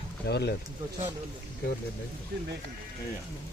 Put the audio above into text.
ఎవరు లేరు. ఇంకెవరు లేరు.